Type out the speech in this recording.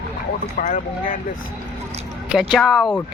Catch out.